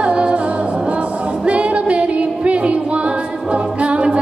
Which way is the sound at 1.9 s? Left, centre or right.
Right.